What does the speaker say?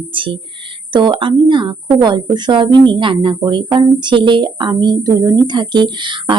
নিচ্ছি। তো আমি না খুব অল্প সয়াবিনই রান্না করি, কারণ ছেলে আমি দুজনই থাকি। আর